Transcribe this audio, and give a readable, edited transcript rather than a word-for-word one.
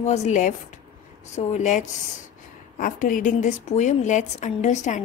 Was left. So let's, after reading this poem, let's understand.